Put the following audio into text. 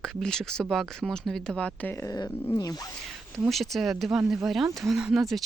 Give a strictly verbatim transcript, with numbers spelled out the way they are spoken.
Більших собак можна віддавати. Е, Ні. Тому що це диванний варіант, воно надзвичайно.